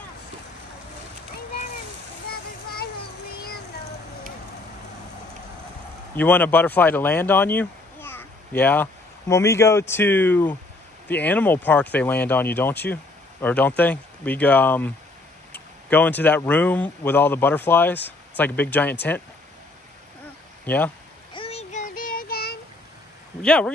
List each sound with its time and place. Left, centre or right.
6.1 s speech: centre
20.6 s a sound: centre
21.4 s child singing: left
23.4 s speech: centre